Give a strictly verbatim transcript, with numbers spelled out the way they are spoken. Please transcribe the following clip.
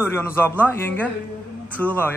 Örüyorsunuz abla, yenge? Tığla.